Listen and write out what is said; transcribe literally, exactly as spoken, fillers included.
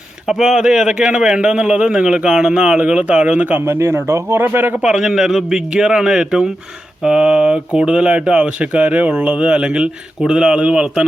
അപ്പോൾ അത് ഏതൊക്കെയാണ് വേണ്ടതെന്നുള്ളത് നിങ്ങൾ കാണുന്ന ആളുകൾ താഴെ ഒന്ന് കമൻറ്റ് ചെയ്യണം കേട്ടോ. കുറേ പേരൊക്കെ പറഞ്ഞിട്ടുണ്ടായിരുന്നു ബിഗ് ഇയറാണ് ഏറ്റവും ആ, കൂടുതലായിട്ട് ആവശ്യക്കാർ ഉള്ളത്, അല്ലെങ്കിൽ കൂടുതൽ ആളുകൾ വളർത്താൻ.